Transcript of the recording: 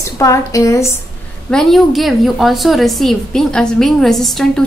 Next part is, when you give, you also receive. Being resistant to